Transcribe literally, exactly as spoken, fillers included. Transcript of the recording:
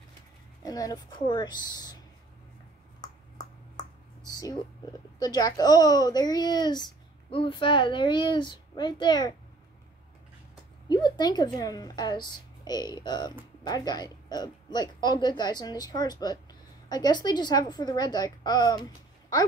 And then, of course, let's see the Jack. Oh, there he is. Boba Fett. There he is. Right there. You would think of him as a um, bad guy, uh, like all good guys in these cards, but I guess they just have it for the red deck. Um, I